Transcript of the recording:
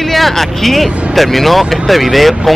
Aquí terminó este video. Con